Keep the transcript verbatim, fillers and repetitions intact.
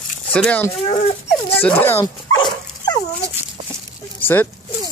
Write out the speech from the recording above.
Sit down. Sit down. Sit.